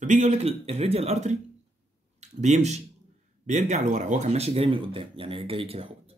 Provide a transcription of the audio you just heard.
فبيجي يقول لك ال radial artery بيمشي بيرجع لورا، هو كان ماشي جاي من قدام، يعني جاي كده اهوت.